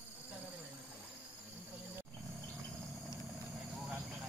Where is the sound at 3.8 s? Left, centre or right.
Centre.